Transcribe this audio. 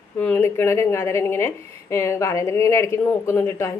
നിൽക്കണ ഗംഗാധരൻ ഇങ്ങനെ ബാലേന്ദ്രൻ ഇങ്ങനെ ഇടയ്ക്ക് നോക്കുന്നുണ്ട് കേട്ടോ. അതിന്.